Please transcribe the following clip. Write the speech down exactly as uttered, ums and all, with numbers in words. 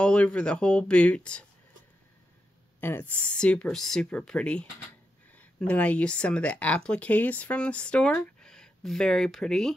All over the whole boot. And it's super, super pretty. And then I used some of the appliques from the store. Very pretty.